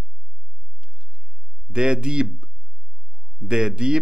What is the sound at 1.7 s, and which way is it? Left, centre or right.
A man's voice, right.